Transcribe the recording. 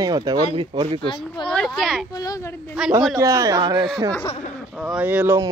नहीं होता है, और भी कुछ। और क्या है? अनफॉलो कर देना। और क्या है यार ऐसे? हाँ, ये लोग।